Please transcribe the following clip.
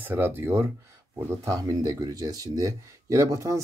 Sıra diyor. Burada tahmini de göreceğiz şimdi. Yerebatan.